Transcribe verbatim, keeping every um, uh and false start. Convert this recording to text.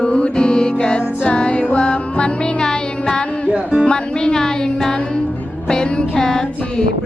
รู้ดีแก่ใจว่ามันไม่ง่ายอย่างนั้น มันไม่ง่ายอย่างนั้น เป็นแค่ที่